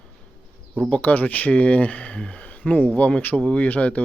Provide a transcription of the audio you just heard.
Грубо кажучи, ну, вам, якщо ви виїжджаєте.